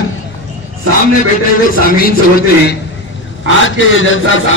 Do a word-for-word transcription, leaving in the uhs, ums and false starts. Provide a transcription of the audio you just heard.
सामने बैठे हुए सामीन से होते हैं। आज के ये जलसा।